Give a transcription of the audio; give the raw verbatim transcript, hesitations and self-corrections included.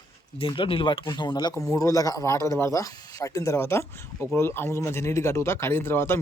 దీంట్లో నీళ్ళు పట్టుకుంటూ ఉండాలి. ఒక మూడు రోజుల దాకా వాటర్ అయితే పడతా. పట్టిన తర్వాత ఒకరోజు అముజు మంచిగా నీట్గా కడుగుతా. కడిగిన తర్వాత.